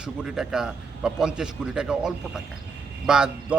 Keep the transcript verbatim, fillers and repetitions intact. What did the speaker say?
কোটি টাকা বা পঞ্চাশ কোটি টাকা অল্প টাকা, বা দশ।